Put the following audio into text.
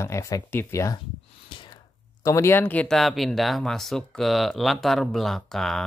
Efektif ya. Kemudian kita pindah masuk ke latar belakang.